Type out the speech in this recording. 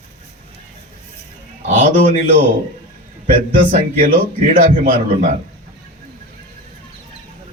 ఆదోనిలో పెద్ద సంఖ్యలో క్రీడాభిమానులు ఉన్నారు.